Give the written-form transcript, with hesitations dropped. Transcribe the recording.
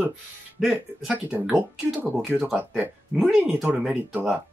で、さっき言ったように6級とか5級とかって無理に取るメリットが